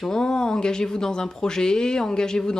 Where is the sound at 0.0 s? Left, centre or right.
Centre.